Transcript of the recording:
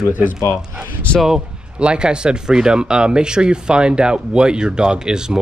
With his ball. So, like I said, Freedom, make sure you find out what your dog is.